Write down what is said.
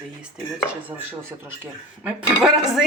Їсти. І от ще залишилося трошки. Ми по два рази.